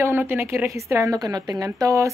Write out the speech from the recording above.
Uno tiene que ir registrando que no tengan tos.